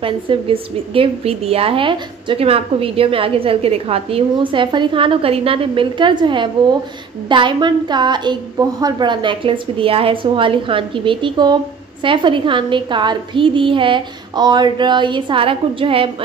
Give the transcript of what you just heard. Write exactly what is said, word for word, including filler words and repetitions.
Expensive gift भी दिया है, जो कि मैं आपको वीडियो में आगे चल के दिखाती हूँ। सैफ अली खान और करीना ने मिलकर जो है वो डायमंड का एक बहुत बड़ा नेकलेस भी दिया है सोहा अली खान की बेटी को। सैफ अली खान ने कार भी दी है और ये सारा कुछ जो है।